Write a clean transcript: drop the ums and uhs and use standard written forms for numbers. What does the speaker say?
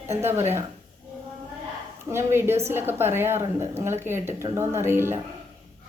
എന്താ പറയുക, ഞാൻ വീഡിയോസിലൊക്കെ പറയാറുണ്ട്, നിങ്ങൾ കേട്ടിട്ടുണ്ടോയെന്നറിയില്ല.